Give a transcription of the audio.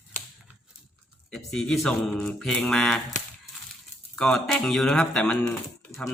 FC ที่ส่งเพลงมา ก็แต่งอยู่นะครับ แต่มันทำ